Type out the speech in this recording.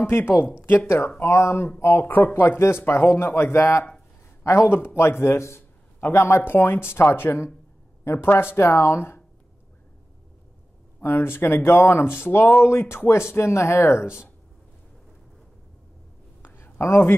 Some people get their arm all crooked like this by holding it like that. I hold it like this. I've got my points touching. I'm going to press down. I'm just going to go and I'm slowly twisting the hairs. I don't know if you